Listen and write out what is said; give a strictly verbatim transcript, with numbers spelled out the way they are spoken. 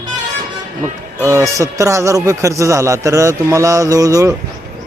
मग सत्तर हजार रुपये खर्च झाला तर तुम्हाला जवळजवळ.